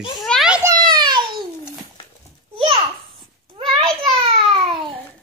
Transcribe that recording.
Friday! Yes, Friday!